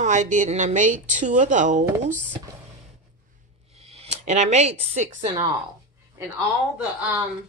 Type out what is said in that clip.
I did, and I made 2 of those. And I made 6 in all. And all the